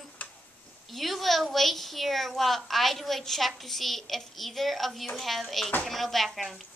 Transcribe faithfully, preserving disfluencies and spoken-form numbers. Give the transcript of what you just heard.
You will wait here while I do a check to see if either of you have a criminal background.